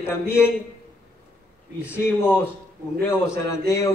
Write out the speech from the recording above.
También hicimos un nuevo zarandeo.